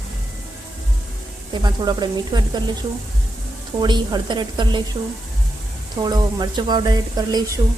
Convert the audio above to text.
તેમાં થોડું આપણે મીઠું એડ કરી લઈશું, થોડી હળદર એડ કરી લઈશું, થોડો મરચું પાવડર એડ કરી લઈશું.